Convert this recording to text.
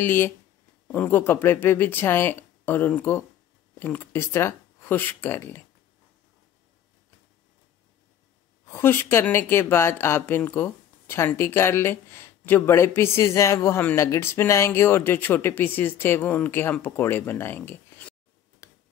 लिए उनको कपड़े पे बिछाएं और उनको इस तरह खुश्क कर लें। खुश्क करने के बाद आप इनको छांटी कर लें। जो बड़े पीसेस हैं वो हम नगेट्स बनाएंगे और जो छोटे पीसेस थे वो उनके हम पकोड़े बनाएंगे।